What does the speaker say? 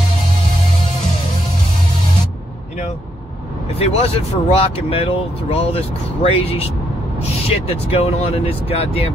You know, if it wasn't for rock and metal through all this crazy shit that's going on in this goddamn